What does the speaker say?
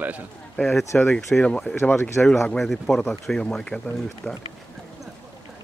Ja sitten se jotenkin, kun se ilma, se varsinkin se ylhäällä, kun mentiin niitä portaat, kun se ilma ei kiertänyt yhtään.